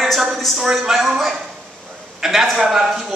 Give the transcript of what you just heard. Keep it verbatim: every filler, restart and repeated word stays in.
Interpret the story my own way. And that's why a lot of people